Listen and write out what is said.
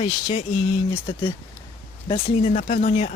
Wejście i niestety bez liny na pewno nie.